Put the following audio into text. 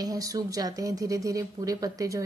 हैं, सूख जाते हैं, धीरे धीरे पूरे पत्ते जो